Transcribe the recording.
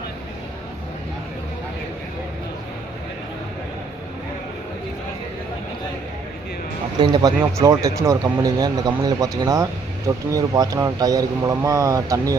அப்படி இந்த பார்த்தீங்கன்னா ஃப்ளோடெக்ஸ்னு ஒரு கம்பெனிங்க. இந்த கம்பெனியில் பார்த்தீங்கன்னா சொட்டு நீர் பாசனம் தயாரிக்கும் மூலமாக தண்ணி.